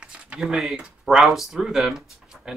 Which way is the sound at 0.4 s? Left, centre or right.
Centre.